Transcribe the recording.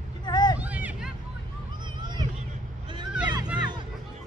Keep your head.